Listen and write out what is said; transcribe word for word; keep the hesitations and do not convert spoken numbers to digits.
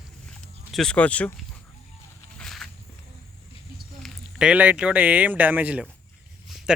చూసుకోవచ్చు. Tail light కూడా ఏం డ్యామేజ్ లేవు.